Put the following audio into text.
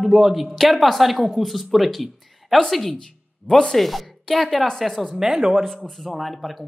Do blog Quero Passar em Concursos por aqui. É o seguinte, você quer ter acesso aos melhores cursos online para